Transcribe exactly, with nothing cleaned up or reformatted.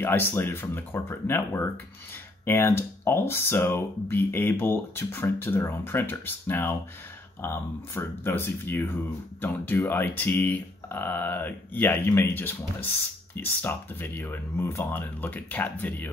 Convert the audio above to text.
Isolated from the corporate network and also be able to print to their own printers. Now, um, for those of you who don't do I T, uh, yeah, you may just want to stop the video and move on and look at cat videos.